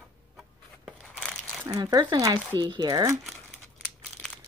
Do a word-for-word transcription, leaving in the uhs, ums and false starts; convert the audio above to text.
And the first thing I see here